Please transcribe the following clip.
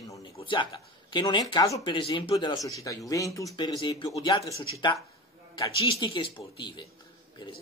Non negoziata, che non è il caso per esempio della società Juventus, per esempio, o di altre società calcistiche e sportive, per esempio.